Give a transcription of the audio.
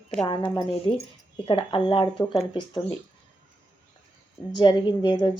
ప్రాణం అనేది ఇక్కడ అల్లాడుతూ కనిపిస్తుంది. జరిగిందేదో.